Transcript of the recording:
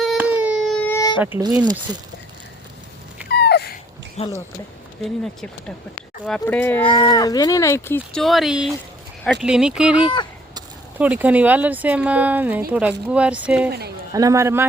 આટલું વીનું છે. હાલો, આપણે વેની નાખીએ ફટાફટ. તો આપણે વેની નાખી ચોરી, આટલી નીકળી. થોડી ઘણી વાલર છે એમાં ને થોડાક ગુવાર છે અને અમારે.